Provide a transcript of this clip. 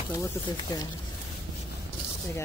So look at this, guys. They got